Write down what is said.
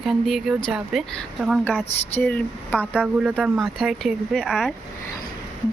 এখান দিয়ে কেউ যাবে তখন গাছের পাতাগুলো তার মাথায় ঠেকবে আর।